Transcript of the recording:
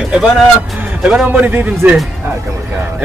Eh bana, mambo ni vipi mzee? Ah, kama kawa.